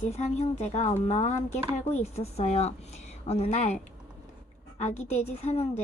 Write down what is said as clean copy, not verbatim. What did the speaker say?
삼형제가 엄마와 함께 살고 있었어요. 어느 날 아기 돼지 삼형제.